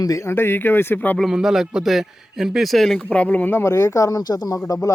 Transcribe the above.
ఉంది. అంటే eKYC problem ఉందా, లేకపోతే NPCI link problem ఉందా, మరి ఏ కారణం చేత మాకు డబ్బులు